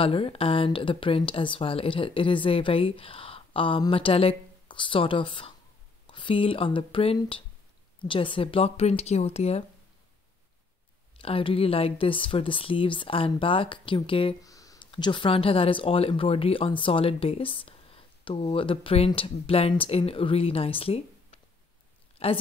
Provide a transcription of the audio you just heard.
Color and the print as well. It is a very metallic sort of feel on the print, जैसे block print की होती है। I really like this for the sleeves and back, क्योंकि जो front है, that is all embroidery on solid base, तो the print blends in really nicely. As